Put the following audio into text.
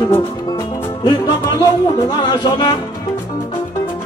Nǹkan kan ló wù mí lára Ṣọlá.